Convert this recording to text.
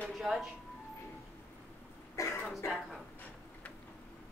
Judge comes back home.